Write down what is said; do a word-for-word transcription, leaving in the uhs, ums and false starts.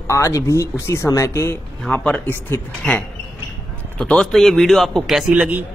आज भी उसी समय के यहाँ पर स्थित हैं। तो दोस्तों ये वीडियो आपको कैसी लगी?